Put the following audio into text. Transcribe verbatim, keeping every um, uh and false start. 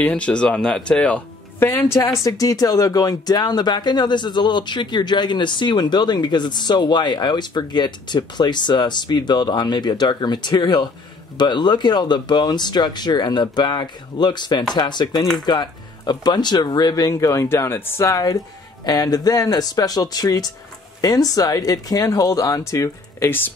Inches on that tail. Fantastic detail though going down the back. I know this is a little trickier dragon to see when building because it's so white. I always forget to place a speed build on maybe a darker material. But look at all the bone structure and the back looks fantastic. Then you've got a bunch of ribbing going down its side, and then a special treat inside, it can hold onto a